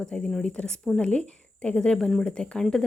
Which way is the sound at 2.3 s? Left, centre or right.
Centre.